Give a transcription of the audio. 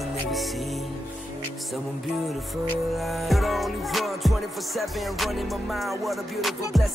Never seen someone beautiful like you're the only one, 24/7 running my mind. What a beautiful blessing.